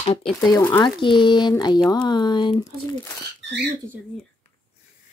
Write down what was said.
At ito yung akin. Ayan. 初めてじゃねえ。